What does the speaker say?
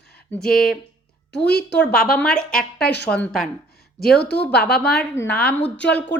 যে তুই তোর বাবা মার একটাই সন্তান, যেহেতু বাবা মার নাম উজ্জ্বল।